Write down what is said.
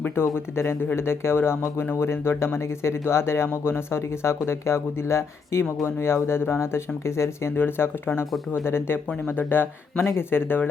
ಬಿಟ್ಟು ಹೋಗುತ್ತಿದ್ದಾರೆ ಎಂದು ಹೇಳಿದ್ದಕ್ಕೆ ಅವರು ಆ ಮಗುವಿನ ಊರಿನ ದೊಡ್ಡ ಮನೆಗೆ ಸೇರಿದ್ದು, ಆದರೆ ಆ ಮಗುವನ್ನು ಅವರಿಗೆ ಸಾಕುವುದಕ್ಕೆ ಆಗುವುದಿಲ್ಲ, ಈ ಮಗುವನ್ನು ಯಾವುದಾದರೂ ಅನಾಥಾಶ್ರಮಕ್ಕೆ ಸೇರಿಸಿ ಎಂದು ಹೇಳಿ ಸಾಕಷ್ಟು ಹಣ ಕೊಟ್ಟು ಹೋದರಂತೆ. ಪೂರ್ಣಿಮಾ ದೊಡ್ಡ ಮನೆಗೆ ಸೇರಿದವಳೆ.